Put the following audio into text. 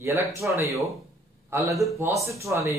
எலக்ட்ரானையோ அல்லது பாசிட்ரானையோ.